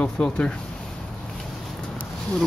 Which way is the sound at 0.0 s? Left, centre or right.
Centre.